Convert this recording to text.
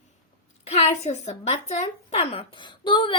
Karşısı batı. Tamam. Doğu ve